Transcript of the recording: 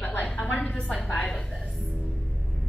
But like I wanted to just like vibe with this.